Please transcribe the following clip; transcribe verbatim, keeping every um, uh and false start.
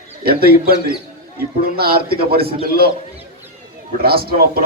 ఎంత ఇబ్బంది ఇప్పుడున్న ఆర్థిక పరిస్థితుల్లో. ఇప్పుడు రాష్ట్రం అప్పుల.